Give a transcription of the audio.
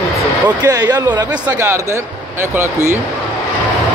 Ok, allora questa card, eccola qui.